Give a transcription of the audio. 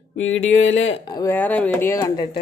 വീഡിയോയിൽ വേറെ വീഡിയോ കണ്ടിട്ട്.